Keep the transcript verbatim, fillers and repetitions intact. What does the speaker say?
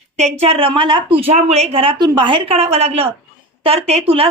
त्यांच्या रमाला तुझ्यामुळे घरातून बाहेर काढावं लागलं तर ते तुला.